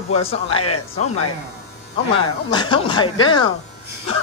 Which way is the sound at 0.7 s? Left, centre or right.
Left.